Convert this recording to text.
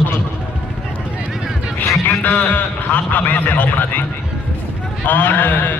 Second half का match है अपना जी और।